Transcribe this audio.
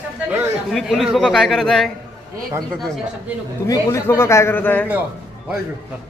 तुम्ही पोलीस लोक काय करत आहे? तुम्ही पोलीस लोक काय करत आहे?